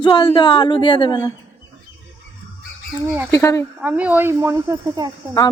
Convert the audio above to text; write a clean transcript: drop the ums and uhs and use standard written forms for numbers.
জল দেওয়া, আলু দেওয়া দেবে না। তুই খাবি? আমি ওই মনীষের থেকে একটা।